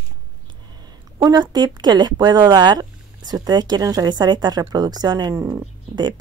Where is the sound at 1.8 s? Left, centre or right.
Centre.